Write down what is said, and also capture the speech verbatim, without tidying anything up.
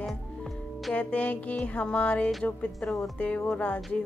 कहते हैं कि हमारे जो पितृ होते हैं वो राजी।